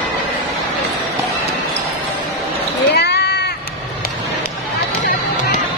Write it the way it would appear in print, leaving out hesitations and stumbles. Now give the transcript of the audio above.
Ya.